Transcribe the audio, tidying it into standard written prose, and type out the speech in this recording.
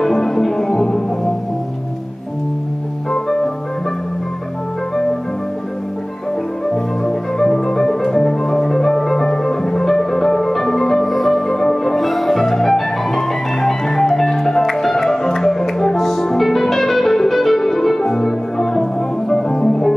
(no speech)